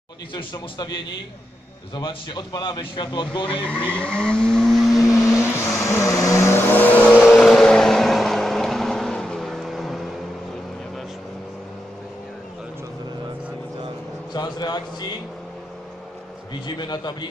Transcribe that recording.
Zawodnicy już są ustawieni. Zobaczcie, odpalamy światło od góry. Coś mu nie weszło. Ale czas reakcji idealny. Czas reakcji. Widzimy na tablicy.